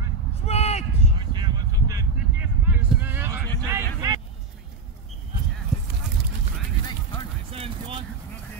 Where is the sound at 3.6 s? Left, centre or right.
Centre.